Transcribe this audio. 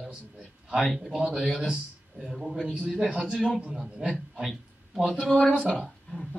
ますんで、はい。この後映画です。僕が肉筋で84分なんでね。はい。もうあっという間終わりますから。